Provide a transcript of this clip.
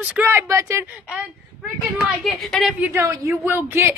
Subscribe button and freaking like it. And if you don't, you will get.